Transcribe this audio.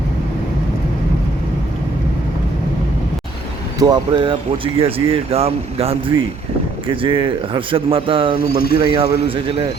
તો આપણે પહોંચી ગયા છીએ ગામ ગાંધવી, કે જે હર્ષદ માતાનું મંદિર અહીંયા આવેલું છે, જેને.